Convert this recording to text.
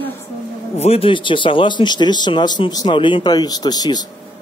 Выдайте согласно 417 постановлению правительства СИЗ.